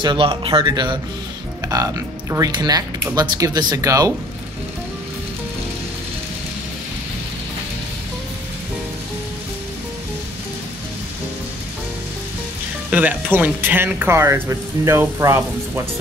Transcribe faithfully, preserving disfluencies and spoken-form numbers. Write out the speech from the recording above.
They're a lot harder to um, reconnect, but let's give this a go. Look at that, pulling ten cards with no problems whatsoever.